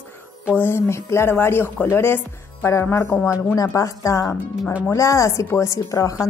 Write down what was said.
Podés mezclar varios colores para armar como alguna pasta marmolada, así podés ir trabajando.